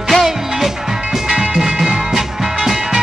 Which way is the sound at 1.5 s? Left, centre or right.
Centre.